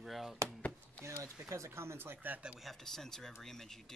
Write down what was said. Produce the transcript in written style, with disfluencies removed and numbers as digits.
Route. And You know, it's because of comments like that that we have to censor every image you do.